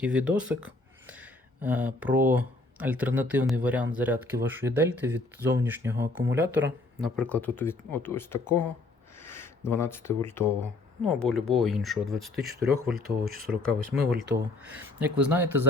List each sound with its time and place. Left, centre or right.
0.0 s speech: centre
6.4 s speech: right
7.0 s speech: centre
13.0 s speech: right
13.7 s speech: centre